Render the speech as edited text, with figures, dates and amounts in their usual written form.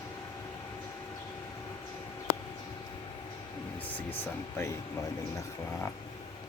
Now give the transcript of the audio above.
มีสีสันไปอีกหน่อยหนึ่งนะครับ